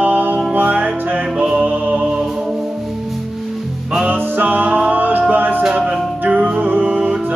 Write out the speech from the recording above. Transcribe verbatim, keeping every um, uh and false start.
White table, massaged by seven dudes.